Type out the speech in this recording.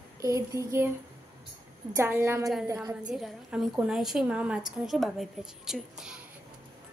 এদিকে জানলা আমাদের দেখাচ্ছি, আমি কোনায় শুই, মা মাঝখানে শুই, বাবাই পাশে শুই।